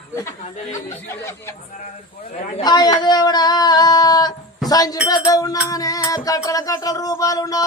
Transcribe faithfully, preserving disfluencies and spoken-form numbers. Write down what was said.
అయ్య దేవుడా, సంచి పెద్ద ఉండగానే కట్టల కట్టల రూపాయలు.